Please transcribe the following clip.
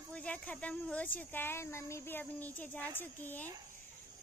पूजा खत्म हो चुका है, मम्मी भी अब नीचे जा चुकी है।